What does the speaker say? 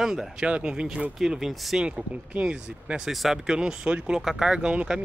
anda. A gente anda com 20 mil quilos, 25, com 15, né? Vocês sabem que eu não sou de colocar cargão no caminhão.